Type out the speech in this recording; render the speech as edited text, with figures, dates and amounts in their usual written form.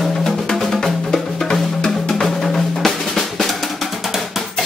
(no speech)